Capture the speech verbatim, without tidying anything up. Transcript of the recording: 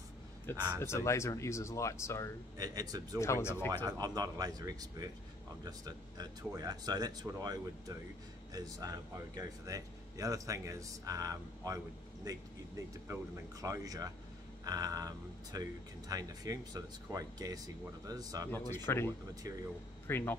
Um, It's, it's so a laser and it uses light, so it, it's absorbing the light. I, I'm not a laser expert, I'm just a, a toyer. So that's what I would do, is um, I would go for that. The other thing is um, I would need, you'd need to build an enclosure um, to contain the fume, so it's quite gassy what it is. So I'm not Yeah, it was pretty, too sure what the material pretty.